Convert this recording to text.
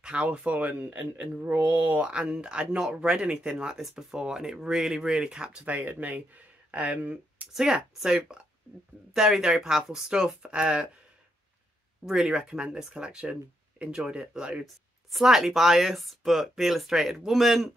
Powerful and raw, and I'd not read anything like this before, and it really, really captivated me. So yeah, so very, very powerful stuff. Really recommend this collection. Enjoyed it loads. Slightly biased, but The Illustrated Woman.